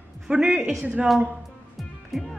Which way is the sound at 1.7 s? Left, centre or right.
Centre.